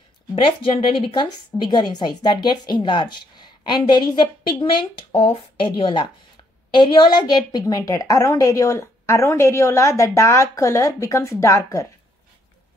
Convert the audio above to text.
Breast generally becomes bigger in size, that gets enlarged. And there is a pigment of areola. Areola get pigmented. Around areola, the dark color becomes darker.